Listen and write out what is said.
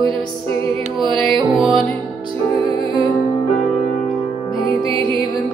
Would have seen what I wanted to. Maybe even.